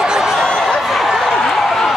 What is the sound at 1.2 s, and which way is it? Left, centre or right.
Run, centre.